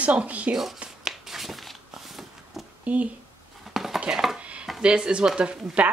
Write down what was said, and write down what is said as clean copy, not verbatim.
So cute. Okay, this is what the back